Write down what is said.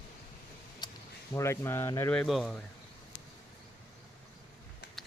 મોલાતમાં નરવાઈ બહુ આવે.